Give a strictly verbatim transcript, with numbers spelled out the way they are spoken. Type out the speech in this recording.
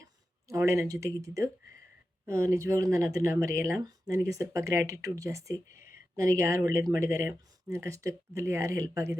ಅವಳೇ ನನ್ನ ಜೊತೆಗಿದ್ದಿದ್ದು. ನಿಜವಾಗ್ಲೂ ನಾನು ಅದನ್ನು ಮರೆಯಲ್ಲ. ನನಗೆ ಸ್ವಲ್ಪ ಗ್ರ್ಯಾಟಿಟ್ಯೂಡ್ ಜಾಸ್ತಿ. ನನಗೆ ಯಾರು ಒಳ್ಳೇದು ಮಾಡಿದ್ದಾರೆ, ನನ್ನ ಕಷ್ಟದಲ್ಲಿ ಯಾರು ಹೆಲ್ಪ್ ಆಗಿದ್ದಾರೆ.